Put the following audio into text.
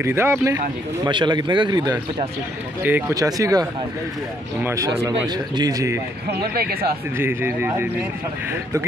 खरीदा आपने? हाँ जी। माशाल्लाह, कितने का खरीदा है? 85। 1.85 का। माशाल्लाह माशाल्लाह। जी। उमर भाई के साथ। जी। तो।